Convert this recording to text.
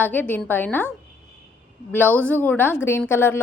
అలాగే దీనిపైన బ్లౌజ్ కూడా గ్రీన్ కలర్లో.